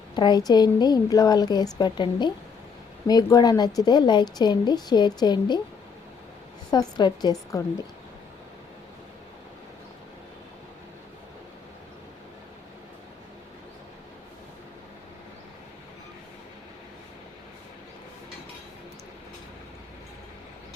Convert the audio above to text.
Try చేయండి, ఇంట్లో వాళ్ళకి వేసి పెట్టండి. మీకు కూడా నచ్చితే లైక్ చేయండి, షేర్ చేయండి, సబ్స్క్రైబ్ చేసుకోండి.